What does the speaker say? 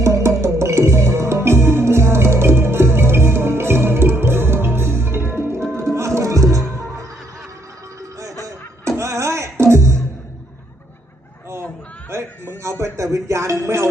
เฮ้ยเฮ้ยเฮ้ย โอ้เฮ้ย มึงเอาไปแต่วิญญาณมึงไม่เอา